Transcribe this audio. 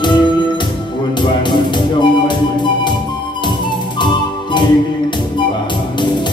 Buồn vàng trong mây, tiếng vàng.